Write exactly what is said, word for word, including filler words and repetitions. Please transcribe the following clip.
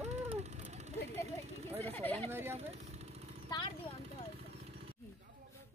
তার দিয়ে আনতে হয়।